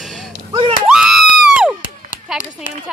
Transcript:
Look at that! Woo! Packer Sam.